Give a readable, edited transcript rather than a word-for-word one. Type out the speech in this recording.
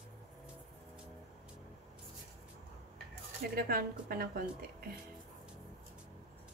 Dagdagan ko pa ng konti.